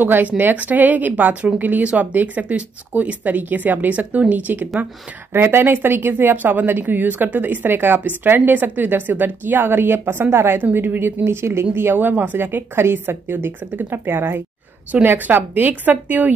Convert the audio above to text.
तो guys next है कि बाथरूम के लिए। सो आप देख सकते हो इसको इस तरीके से आप ले सकते हो, नीचे कितना रहता है ना, इस तरीके से आप साबुनदानी को यूज करते हो तो इस तरह का आप स्टैंड ले सकते हो, इधर से उधर किया। अगर ये पसंद आ रहा है तो मेरी वीडियो के नीचे लिंक दिया हुआ है, वहां से जाके खरीद सकते हो। देख सकते हो कितना प्यारा है। सो नेक्स्ट आप देख सकते हो।